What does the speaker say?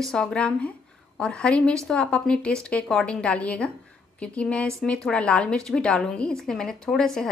100 ग्राम है। और हरी मिर्च तो आप अपने टेस्ट के अकॉर्डिंग डालिएगा, क्योंकि मैं इसमें थोड़ा लाल मिर्च भी डालूंगी, इसलिए मैंने थोड़े से।